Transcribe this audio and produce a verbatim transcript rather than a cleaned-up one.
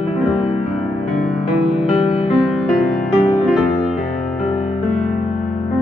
(no speech)